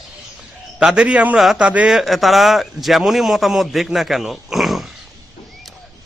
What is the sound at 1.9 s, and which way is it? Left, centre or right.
A man's voice, centre.